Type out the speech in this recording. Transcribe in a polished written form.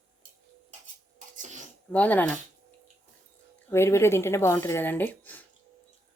బాగుంది నాన్న, వేడి వేడిగా తింటేనే బాగుంటుంది కదండి.